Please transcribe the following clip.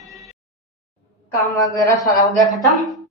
काम वगैरह सारा हो गया ख़त्म।